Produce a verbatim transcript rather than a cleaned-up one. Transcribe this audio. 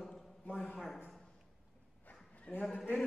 My heart. And you have the